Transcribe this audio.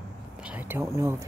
But I don't know if